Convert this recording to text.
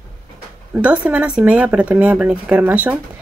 2 semanas y media para terminar de planificar mayo.